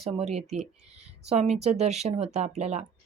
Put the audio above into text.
समोर येते. स्वामींचं दर्शन होतं आपल्याला.